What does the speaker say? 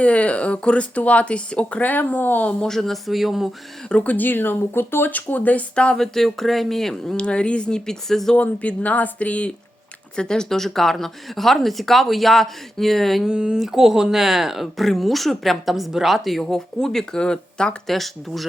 Користуватись окремо, може, на своєму рукодільному куточку десь ставити окремі різні під сезон, під настрій. Це теж дуже гарно. Гарно, цікаво, я нікого не примушую прям там збирати його в кубік. Так теж дуже.